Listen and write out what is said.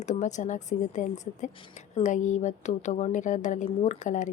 ತುಂಬ ಚೆನ್ನಾಗಿ ಸಿಗುತ್ತೆ ಅನಿಸುತ್ತೆ. ಹಾಗಾಗಿ ಇವತ್ತು ತೊಗೊಂಡಿರೋದ್ರಲ್ಲಿ ಮೂರು ಕಲರ್.